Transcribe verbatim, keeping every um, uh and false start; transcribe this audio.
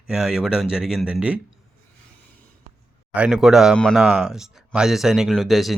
ఇవ్వడం జరిగిందండి. ఆయన కూడా మన మాజీ సైనికులను ఉద్దేశించి.